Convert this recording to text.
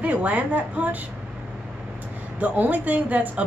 They land that punch, the only thing that's